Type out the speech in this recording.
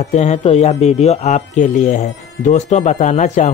हैं तो यह वीडियो आपके लिए है। दोस्तों, बताना चाहूँ।